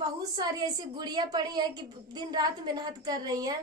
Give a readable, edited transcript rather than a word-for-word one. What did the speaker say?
बहुत सारी ऐसी गुड़िया पड़ी है कि दिन रात मेहनत कर रही हैं।